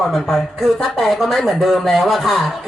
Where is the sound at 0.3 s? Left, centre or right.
Centre.